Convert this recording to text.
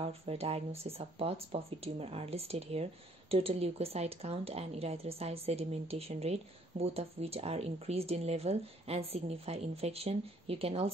Out for diagnosis of Pott's puffy tumor are listed here. Total leukocyte count and erythrocyte sedimentation rate, both of which are increased in level and signify infection. You can also